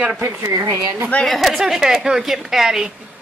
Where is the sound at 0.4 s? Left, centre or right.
Right.